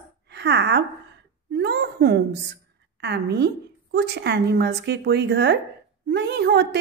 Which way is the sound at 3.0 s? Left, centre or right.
Right.